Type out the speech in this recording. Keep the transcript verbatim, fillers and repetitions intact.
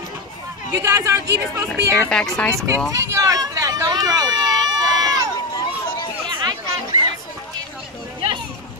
You guys aren't even supposed to be Fairfax High School. fifteen yards for that. Don't throw. Yes.